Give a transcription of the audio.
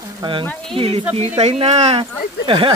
Parang Pilipitay na.